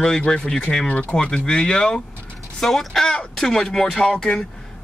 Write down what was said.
Really grateful you came and recorded this video. So without too much more talking,